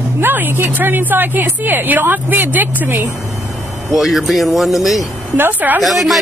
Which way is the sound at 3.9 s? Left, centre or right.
Centre.